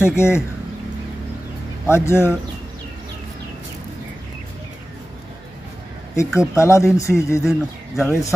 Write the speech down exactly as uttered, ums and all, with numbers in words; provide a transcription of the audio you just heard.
कि अज एक पहला दिन सी जिस दिन जावेद।